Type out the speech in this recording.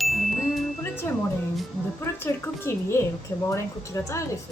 얘는 프레첼 머랭. 근데 프레첼 쿠키 위에 이렇게 머랭 쿠키가 짜여져 있어요.